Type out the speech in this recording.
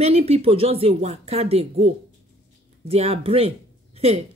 Many people just dey waka dey go. Their brain.